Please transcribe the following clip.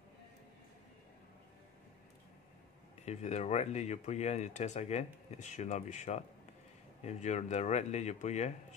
If the red lead you put here, you test again, it should not be short. If you're the red lead you put here,